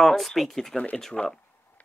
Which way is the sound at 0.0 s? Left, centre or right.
Centre.